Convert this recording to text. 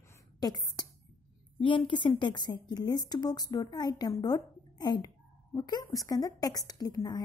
Text. ये इनकी syntax है कि list box dot item dot add, okay, उसके अंदर टेक्स्ट लिखना है।